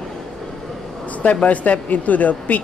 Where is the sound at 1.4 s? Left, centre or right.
Left.